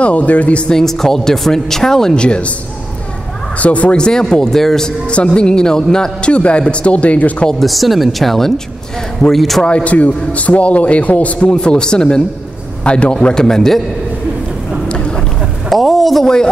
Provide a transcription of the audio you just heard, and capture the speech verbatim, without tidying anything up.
There are these things called different challenges. So for example, there's something, you know, not too bad, but still dangerous called the cinnamon challenge, where you try to swallow a whole spoonful of cinnamon. I don't recommend it. All the way